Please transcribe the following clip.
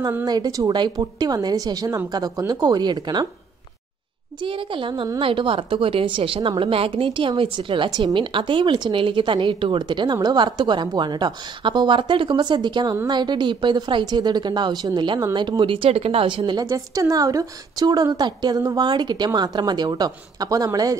നന്നായിട്ട് ചൂടായി പൊട്ടി വന്നതിന് ശേഷം നമുക്കതൊക്കെ ഒന്ന് കോരിയെടുക്കണം. ജീരകമെല്ലാം നന്നായിട്ട് വറുത്ത് കോരിയതിന് ശേഷം നമ്മൾ മാഗ്നേറ്റ് ചെയ്യാൻ വെച്ചിട്ടുള്ള ചെമ്മീൻ അതേ വെളിച്ചെണ്ണയിലേക്ക് തന്നെ ഇട്ട് കൊടുത്തിട്ട് നമ്മൾ വറുത്ത് കോരാൻ പോവാണ് കേട്ടോ. അപ്പോൾ വറുത്തെടുക്കുമ്പോൾ ശ്രദ്ധിക്കുക, നന്നായിട്ട് ഡീപ്പ് ചെയ്ത് ഫ്രൈ ചെയ്തെടുക്കേണ്ട ആവശ്യമൊന്നുമില്ല, നന്നായിട്ട് മുരിച്ചെടുക്കേണ്ട ആവശ്യമൊന്നുമില്ല. ജസ്റ്റ് ഒന്ന് ആ ഒരു ചൂടൊന്ന് തട്ടി അതൊന്ന് വാടി കിട്ടിയാൽ മാത്രം മതിയാവും കേട്ടോ. അപ്പോൾ നമ്മൾ